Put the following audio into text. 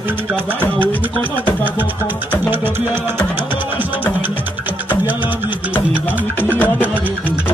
Èmi ni bàbá ìyàwó, èmi kan náà ní bàbá ọkọ lọ́dọ̀ Bíọ́lá, ọgbọ́n sọ̀mọ́ ni Bíọ́lá mi bèbè bá mi kí ọ̀nà rẹ̀ bù.